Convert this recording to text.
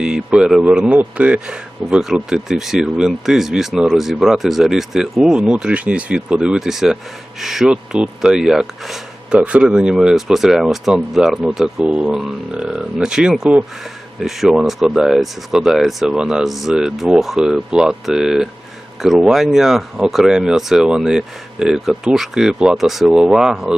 Її перевернути, викрутити всі гвинти, звісно, розібрати, залізти у внутрішній світ, подивитися, що тут та як. Так, всередині ми спостерігаємо стандартну таку начинку. Що вона складається? Складається вона з двох плат керування окремі, оце вони катушки, плата силова.